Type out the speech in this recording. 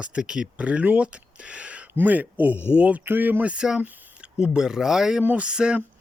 Такий прильот. Ми оговтуємося, убираємо все.